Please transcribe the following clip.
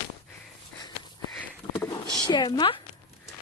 Siema.